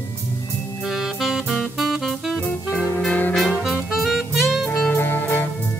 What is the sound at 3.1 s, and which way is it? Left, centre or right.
Brass instrument, centre.